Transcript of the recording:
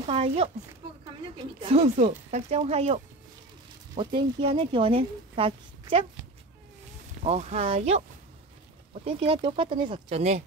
おはよう。そうそう。さきちゃんおはよう。お天気やね、今日はね。さきちゃん。おはよう。お天気になってよかったね、さきちゃんね。